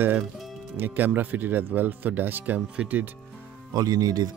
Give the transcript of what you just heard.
A camera fitted as well, so dash cam fitted. All you need is